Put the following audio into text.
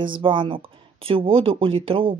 З банок цю воду у літрову.